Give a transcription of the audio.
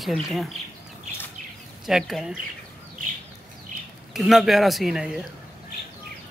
खेलते हैं। चेक करें कितना प्यारा सीन है ये।